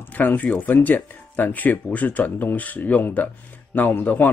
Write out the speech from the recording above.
看上去有分键，但却不是转动使用的。那我们的话。